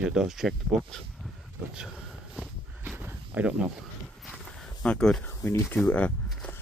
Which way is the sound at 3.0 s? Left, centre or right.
Right.